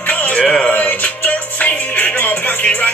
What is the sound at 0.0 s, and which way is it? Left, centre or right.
Music, left.